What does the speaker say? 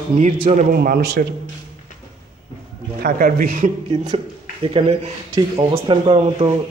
নির্জন এবং মানুষের থাকার কিন্তু এখানে ঠিক অবস্থান করার মতো।